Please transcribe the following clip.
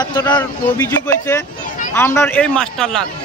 ছাত্ররার অভিযোগ হয়েছে আমরা এই মাস্টার লাগবে।